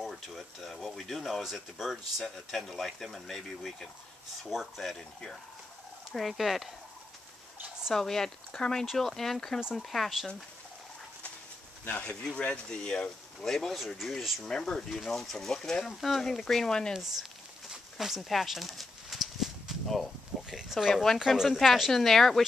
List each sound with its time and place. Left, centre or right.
0.0 s speech: centre
4.9 s speech: centre
6.1 s speech: centre
7.9 s speech: centre
11.9 s speech: left
13.5 s speech: centre
16.9 s a sound: centre
20.9 s speech: centre
21.3 s speech: centre